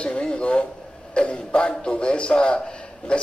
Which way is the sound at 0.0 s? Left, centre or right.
Left.